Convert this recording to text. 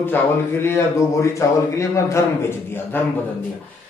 चावल के लिए या 2 बोरी चावल के लिए अपना धर्म बेच दिया, धर्म बदल दिया।